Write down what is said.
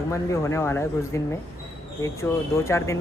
आगमन भी होने वाला है कुछ दिन में, 2-4 दिन।